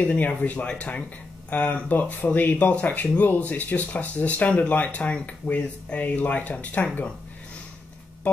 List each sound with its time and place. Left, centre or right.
0.0 s speech: left